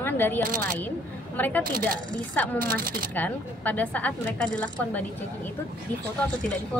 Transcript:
Dari yang lain, mereka tidak bisa memastikan pada saat mereka dilakukan body checking itu difoto atau tidak difoto.